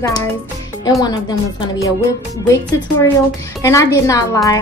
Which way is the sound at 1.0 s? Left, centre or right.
Centre.